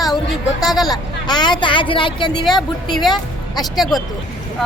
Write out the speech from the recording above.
ಅವ್ರಿಗೆ ಗೊತ್ತಾಗಲ್ಲ. ಆಯ್ತು, ಹಾಜಿರು ಹಾಕ್ಯಂದಿವೆ, ಬಿಟ್ಟಿವೆ, ಅಷ್ಟೇ ಗೊತ್ತು.